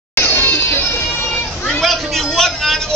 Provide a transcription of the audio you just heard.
We welcome you one and